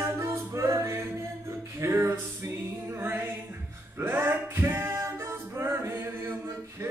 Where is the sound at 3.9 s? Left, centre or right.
Right.